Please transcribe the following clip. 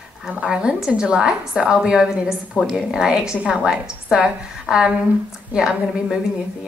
Ireland in July, so I'll be over there to support you, and I actually can't wait. So yeah, I'm going to be moving there for